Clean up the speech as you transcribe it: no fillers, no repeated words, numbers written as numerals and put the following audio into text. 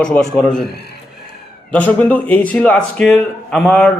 বসবাস করার জন্য। দর্শকবিন্দু, এই ছিল আজকের আমার।